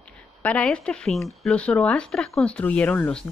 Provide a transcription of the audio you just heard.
Para este fin, los zoroastras construyeron los